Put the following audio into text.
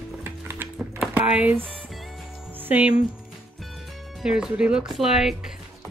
Eyes, same. There's what he looks like.